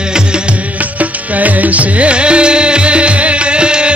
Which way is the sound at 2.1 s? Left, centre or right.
Right.